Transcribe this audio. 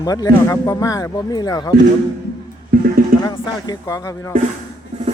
หมดแล้วครับบ่มาบ่มีแล้วครับผม กำลังเศร้าเค้กกองครับพี่น้อง